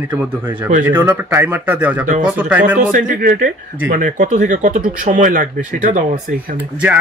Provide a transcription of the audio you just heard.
মিনিটের মধ্যে হয়ে যাবে। এটা হলো আপনার টাইমারটা দেওয়া যাবে, কত টাইমের মধ্যে সেন্টিগ্রেডে, মানে কত থেকে কতটুকু সময় লাগবে সেটা দেওয়া আছে এখানে। যে।